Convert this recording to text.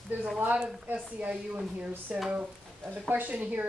There's a lot of SEIU in here, so the question here